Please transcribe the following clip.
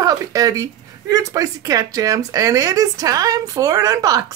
Hubby Eddie. You're at Spicy Cat Jams, and it is time for an unboxing.